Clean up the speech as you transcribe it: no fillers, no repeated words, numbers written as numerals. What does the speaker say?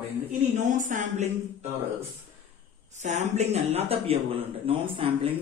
പറയുന്നത്. ഇനി non sampling errors, sampling അല്ലാത്ത പിഴവുകളുണ്ട്, നോൺ സാമ്പിളിംഗ്.